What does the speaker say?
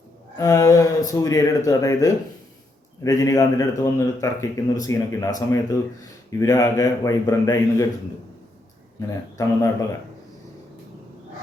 സൂര്യയുടെ അടുത്ത്, അതായത് രജനീകാന്തിന്റെ അടുത്ത് വന്ന് തർക്കിക്കുന്നൊരു സീനൊക്കെ ഉണ്ട്. ആ സമയത്ത് ഇവരാകെ വൈബ്രന്റായി എന്ന് കേട്ടിട്ടുണ്ട് ഇങ്ങനെ തമിഴ്നാട്ടിലൊക്കെ.